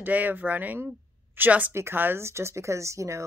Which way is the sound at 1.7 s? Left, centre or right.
Right.